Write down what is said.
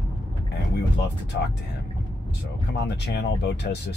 And we would love to talk to him. So come on the channel, Botez.